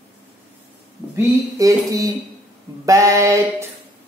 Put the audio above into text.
BAT, bat.